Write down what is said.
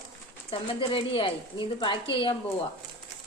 ചമ്മന്തി റെഡിയായി. ഇനി ഇത് പാക്ക് ചെയ്യാൻ പോവാ.